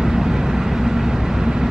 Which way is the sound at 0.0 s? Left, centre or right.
Centre.